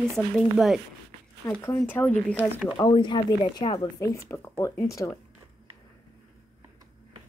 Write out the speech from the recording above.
Something, but I couldn't tell you because you're always happy to chat with Facebook or Instagram.